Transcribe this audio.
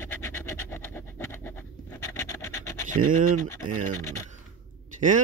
10 and 10.